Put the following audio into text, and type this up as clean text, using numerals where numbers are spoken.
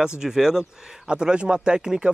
De venda através de uma técnica